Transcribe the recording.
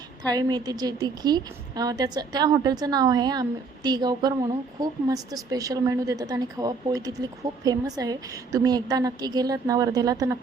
थाळी मिळते, जे की त्या हॉटेलचं नाव आहे तिगावकर म्हणून. खूप मस्त स्पेशल मेनू देतात आणि खवा पोळी तिथली खूप फेमस आहे. तुम्ही एकदा नक्की गेलात ना वर्धेला तर नक्की.